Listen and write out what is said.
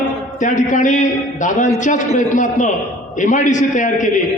त्या ठिकाणी दादांच्याच प्रयत्नातनं MIDC तयार केली.